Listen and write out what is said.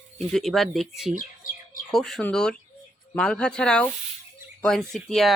কিন্তু এবার দেখছি খুব সুন্দর মালভা ছাড়াও পয়েন্সিটিয়া।